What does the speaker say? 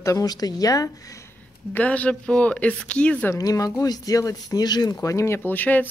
Потому что я даже по эскизам не могу сделать снежинку. Они у меня получаются.